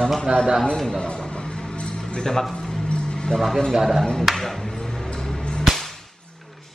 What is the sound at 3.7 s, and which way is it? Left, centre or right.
Speech, centre.